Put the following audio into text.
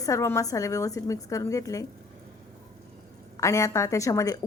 सर्व मसाले व्यवस्थित मिक्स करून घेतले आणि आता त्याच्यामध्ये.